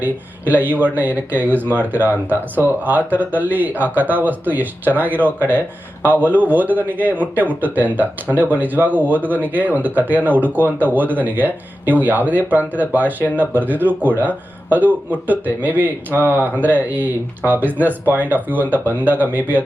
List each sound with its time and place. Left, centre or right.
0.0 s speech: right